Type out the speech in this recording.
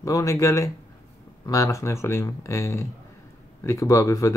בואו נגלה מה אנחנו יכולים לקבוע בוודאות.